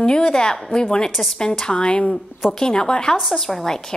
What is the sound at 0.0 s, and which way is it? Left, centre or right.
A woman's voice, left.